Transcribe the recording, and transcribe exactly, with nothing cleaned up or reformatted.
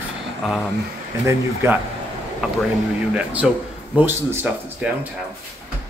Um, and then you've got a brand new unit. So most of the stuff that's downtown.